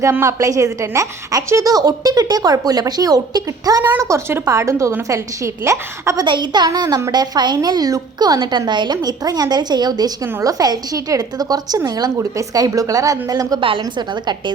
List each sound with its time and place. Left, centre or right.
0.0 s a woman's voice: right
4.0 s a woman's voice: right
6.2 s a woman's voice: right
10.4 s a woman's voice: right
12.1 s speech: right
13.6 s a woman's voice: right